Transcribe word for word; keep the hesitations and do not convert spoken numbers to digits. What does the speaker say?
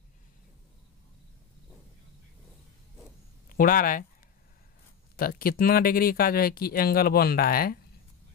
उड़ा रहा है, तो कितना डिग्री का जो है कि एंगल बन रहा है।